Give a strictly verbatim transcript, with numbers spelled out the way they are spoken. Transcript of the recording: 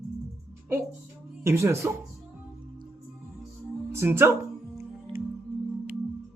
어? 임신했어? 진짜?